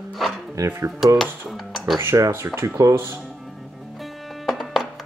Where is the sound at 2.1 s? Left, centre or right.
Right.